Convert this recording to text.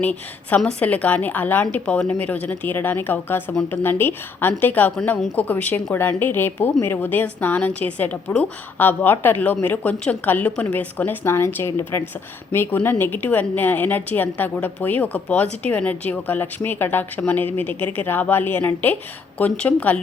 సమస్యలు కానీ అలాంటి పౌర్ణమి రోజున తీరడానికి అవకాశం ఉంటుందండి. అంతేకాకుండా ఇంకొక విషయం కూడా అండి, రేపు మీరు ఉదయం స్నానం చేసేటప్పుడు ఆ వాటర్లో మీరు కొంచెం కల్లుప్పును వేసుకొని స్నానం చేయండి ఫ్రెండ్స్. మీకున్న నెగిటివ్ ఎనర్జీ అంతా కూడా పోయి ఒక పాజిటివ్ ఎనర్జీ, ఒక లక్ష్మీ కటాక్షం అనేది మీ దగ్గరికి రావాలి అని అంటే కొంచెం కల్లు.